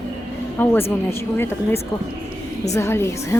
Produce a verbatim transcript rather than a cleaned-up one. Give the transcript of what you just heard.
А ось вони, чого я так низько взагалі.